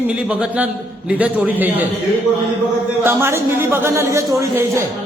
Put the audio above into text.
મિલી ભગતના લીધે ચોરી થઈ છે. તમારી જ મિલી ભગતના લીધે ચોરી થઈ છે.